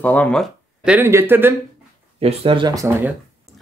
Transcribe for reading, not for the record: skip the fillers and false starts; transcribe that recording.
Falan var. Derin getirdim. Göstereceğim sana, gel.